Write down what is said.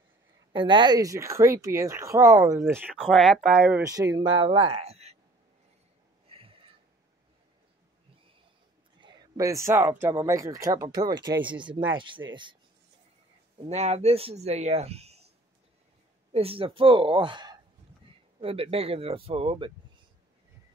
And that is the creepiest crawling this crap I ever seen in my life. But it's soft. I'm going to make her a couple pillowcases to match this. Now this is a full, a little bit bigger than a full, but.